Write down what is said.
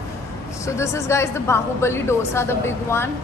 So this is guys the Bahubali dosa, the big one.